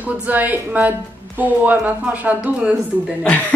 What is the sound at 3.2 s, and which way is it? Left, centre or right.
Speech, centre.